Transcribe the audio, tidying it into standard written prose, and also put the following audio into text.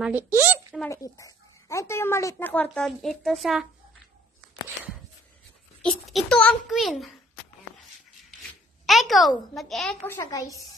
Maliit na maliit. Ay, ito yung maliit na kwarto. Ito ang queen. Echo! Nag-echo siya, guys.